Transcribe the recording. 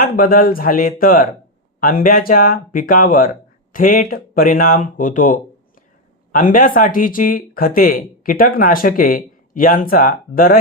बदल झाले तर आंब्याच्या पिकावर थेट परिणाम होतो. आंब्यासाठीची खते, कीटकनाशके यांचा दर.